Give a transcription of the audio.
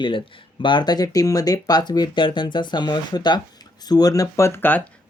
आहेत. भारताच्या टीममध्ये पाच विद्यार्थ्यांचा समावेश होता. सुवर्ण पदकात.